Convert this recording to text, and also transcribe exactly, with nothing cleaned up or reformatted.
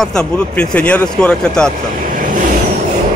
Будут пенсионеры скоро кататься.